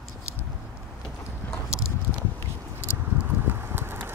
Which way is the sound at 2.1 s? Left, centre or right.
Left.